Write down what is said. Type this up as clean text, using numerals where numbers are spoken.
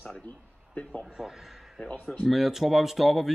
Strategi. Den form for opførsel. Men jeg tror bare, vi stopper. Vi.